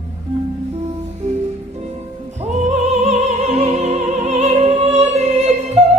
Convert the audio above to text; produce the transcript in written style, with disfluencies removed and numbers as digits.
(no speech)